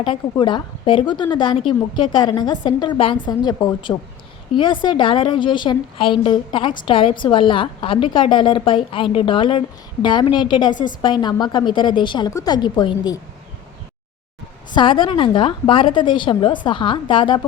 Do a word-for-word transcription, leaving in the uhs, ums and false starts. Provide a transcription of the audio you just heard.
వాటాకు కూడా పెరుగుతున్న దానికి ముఖ్య కారణంగా సెంట్రల్ బ్యాంక్స్ అని చెప్పవచ్చు. U S A dollarization and tax tariffs వల్ల అమెరికా డాలర్పై and dollar dominated అసెట్స్పై నమ్మకం ఇతర దేశాలకు తగ్గిపోయింది. సాధారణంగా భారతదేశంలో సహా దాదాపు.